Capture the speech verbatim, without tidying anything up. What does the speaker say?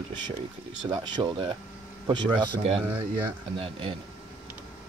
Just show you quickly. So that shoulder, push it up again, Rests on there, yeah. and then in.